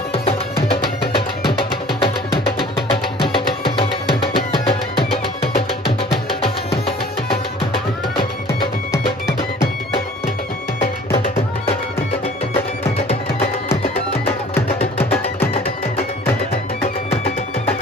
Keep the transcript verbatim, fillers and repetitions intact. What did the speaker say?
(no speech)